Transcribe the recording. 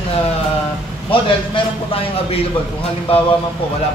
Models, meron po tayong available. Kung halimbawa man po, wala